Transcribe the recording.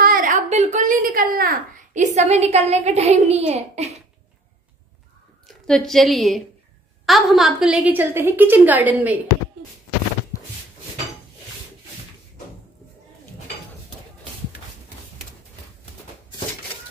अब बिल्कुल नहीं निकलना, इस समय निकलने का टाइम नहीं है। तो चलिए अब हम आपको लेके चलते हैं किचन गार्डन में।